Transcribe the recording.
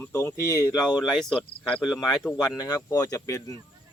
ตรงที่เราไลฟ์สดขายผลไม้ทุกวันนะครับ ก็จะเป็น